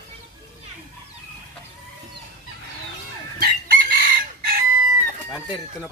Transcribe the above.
Hunter, ito na.